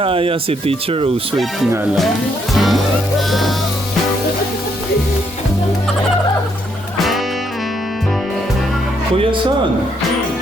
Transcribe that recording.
Aya si teacher, oh, sweet nga lang. Kuya Son.